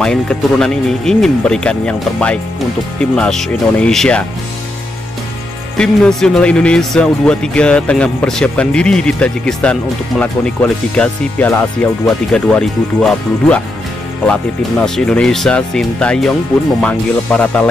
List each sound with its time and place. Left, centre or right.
0.0 s speech: centre
5.8 s speech: centre